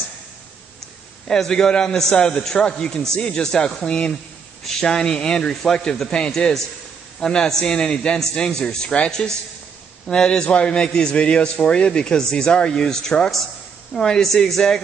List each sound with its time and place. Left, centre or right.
1.2 s speech: centre